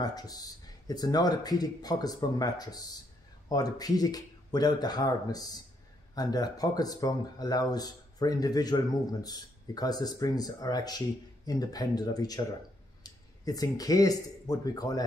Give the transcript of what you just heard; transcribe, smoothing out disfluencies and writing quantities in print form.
Mattress. It's an orthopedic pocket sprung mattress. Orthopedic without the hardness. And the pocket sprung allows for individual movements because the springs are actually independent of each other. It's encased what we call a